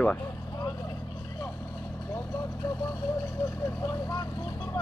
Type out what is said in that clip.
Var.